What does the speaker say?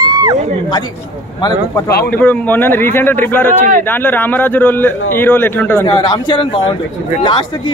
అది మన గొప్పతనం. ఇప్పుడు మొన్న recent RRR వచ్చింది, దాంట్లో రామరాజు రోల్ ఈ రోల్ ఎట్లుంటుంది? రామ్ చరణ్ బాగుంటుంది లాస్ట్ కి.